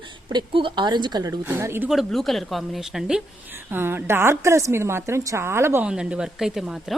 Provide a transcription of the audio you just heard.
ఇప్పుడు ఎక్కువగా orange colour అడుగుతున్నారు. ఇది కూడా blue colour combination అండి. డార్క్ కలర్స్ మీద మాత్రం చాలా బాగుందండి వర్క్ అయితే మాత్రం.